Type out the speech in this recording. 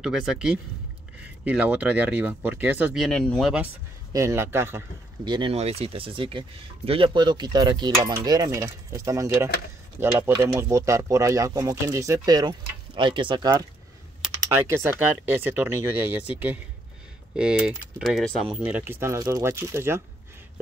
Tú ves aquí y la otra de arriba, porque esas vienen nuevas en la caja, vienen nuevecitas. Así que yo ya puedo quitar aquí la manguera. Mira, esta manguera ya la podemos botar por allá, como quien dice, pero hay que sacar ese tornillo de ahí. Así que regresamos. Mira, aquí están las dos guachitas ya.